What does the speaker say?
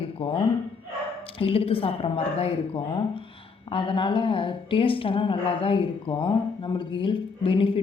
இருக்கும், இழுத்து சாப்பிட்ற மாதிரி தான் இருக்கும். அதனால் டேஸ்ட் ஆனால் நல்லா தான் இருக்கும். நம்மளுக்கு ஹெல்த் பெனிஃபிட்.